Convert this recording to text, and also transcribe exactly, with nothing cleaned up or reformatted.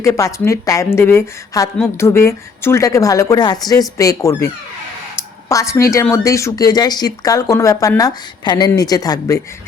পাঁচ minute time দেবে, হাত মুখ ধোবে, চুলটাকে ভালো করে আঁচড়ে স্প্রে করবে। পাঁচ মিনিটের মধ্যেই শুকিয়ে যায়। শীতকাল, কোনো ব্যাপার না, ফ্যানের নিচে থাকবে।